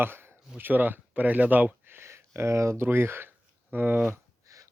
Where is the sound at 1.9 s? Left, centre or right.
Right.